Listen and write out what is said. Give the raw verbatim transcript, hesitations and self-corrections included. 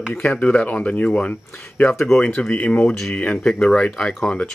You can't do that on the new one. You have to go into the emoji and pick the right icon that